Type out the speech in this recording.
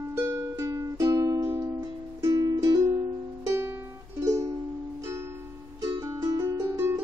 (no speech)